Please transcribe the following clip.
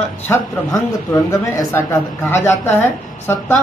छत्र भंग तुरंग में ऐसा कहा जाता है। सत्ता।